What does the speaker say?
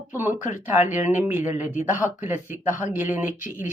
Toplumun kriterlerinin belirlediği daha klasik, daha gelenekçi.